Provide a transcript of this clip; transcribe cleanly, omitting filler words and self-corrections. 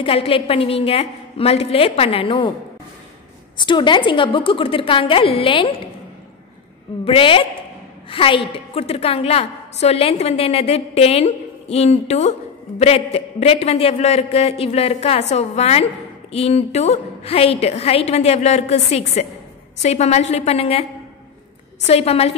Calculate பண்ணுவீங்க? Multiply பண்ணணும். Students, இங்கே புக்கு கொடுத்துருக்காங்க, length, breadth, height கொடுத்துருக்காங்களா? ஸோ லென்த் வந்து என்னது? 10 into breadth. Breadth வந்து எவ்வளோ இருக்குது? இவ்வளோ இருக்கா? So 1 into height. Height வந்து எவ்வளோ இருக்குது? 6. ஸோ இப்போ மல்டிப்ளை பண்ணுங்க. ஸோ இப்போ மல்டிப்ளை.